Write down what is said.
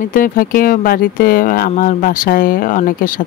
আমি তো এই ফাঁকে বাড়িতে আমার বাসায় অনেকের সাথে।